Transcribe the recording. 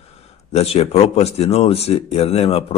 Da će propasti novci jer nema.